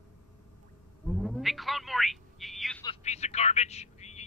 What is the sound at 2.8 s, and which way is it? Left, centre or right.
Telephone, left.